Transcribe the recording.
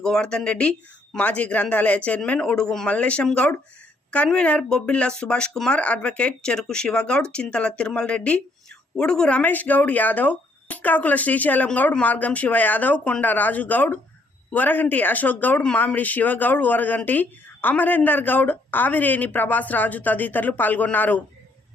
గోవర్ధన్ రెడ్డి, మాజీ గ్రంథాలయ chairman Udugu Mallesham Goud, convener Bobbilla Subhash Kumar, advocate Cheruku Sivagoud, Chintala Tirumala Reddy, Udugu Ramesh Goud Yadav, Kakula Srisailam Goud, Margam Siva Yadav, Konda Raju Goud, Varaganti Ashok Goud, Mamidi Sivagoud, Varaganti Amarender Goud, Avireni Prabhas Raju తదితరులు పాల్గొన్నారు.